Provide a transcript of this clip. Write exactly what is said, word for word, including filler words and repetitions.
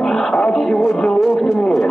А всего делов-то мне.